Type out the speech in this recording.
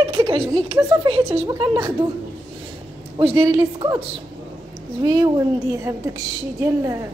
قلت لك عجبني، قلت له صافي حيت عجبك غناخذوه. واش دايرين لي سكوتش زويون مديها بداك الشيء ديال.